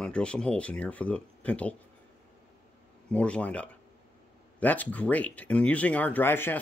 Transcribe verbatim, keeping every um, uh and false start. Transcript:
I'm gonna drill some holes in here for the pintle. Motor's lined up. That's great. And using our drive shaft